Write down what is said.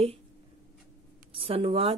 संवाद।